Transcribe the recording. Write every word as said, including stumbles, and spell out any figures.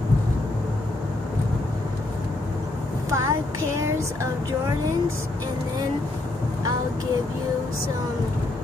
Five pairs of Jordans, and then I'll give you some.